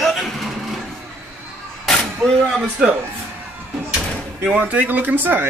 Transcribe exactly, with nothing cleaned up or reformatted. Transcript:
Oven. Put it on the stove. You wanna take a look inside?